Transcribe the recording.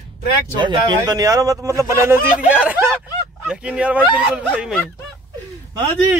Track छोटा है। यकीन तो नहीं आ रहा, मतलब बलेनो जीत गया यार। यकीन नहीं आ रहा भाई, बिल्कुल भी सही में। हाँ जी।